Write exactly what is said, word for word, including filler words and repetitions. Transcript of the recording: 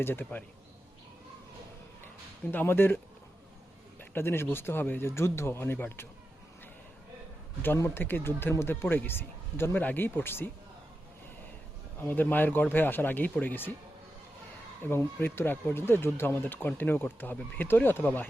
যেতে পারি। কিন্তু আমাদের একটা জিনিস বুঝতে হবে যে যুদ্ধ অনিবার্য। জন্ম থেকে যুদ্ধের মধ্যে পড়ে গেছি, জন্মের আগেই পড়ছি, আমাদের মায়ের গর্ভে আসার আগেই পড়ে গেছি, এবং মৃত্যুর আগ পর্যন্ত যুদ্ধ আমাদের কন্টিনিউ করতে হবে, ভেতরে অথবা বাহিরে।